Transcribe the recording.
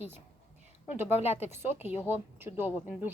Ну, додати в соки його чудово, він дуже.